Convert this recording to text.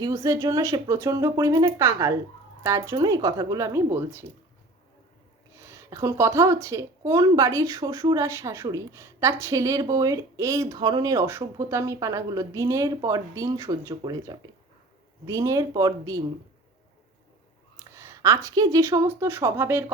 ভিউজের জন্য সে প্রচণ্ড পরিমাণে কাঙাল, তার জন্য এই কথাগুলো আমি বলছি। এখন কথা হচ্ছে, কোন বাড়ির শ্বশুর আর শাশুড়ি তার ছেলের বউয়ের এই ধরনের অসভ্যতামি পানাগুলো দিনের পর দিন সহ্য করে যাবে, দিনের পর দিন। আজকে যে সমস্ত স্বভাবের